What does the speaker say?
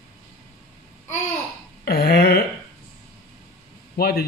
What did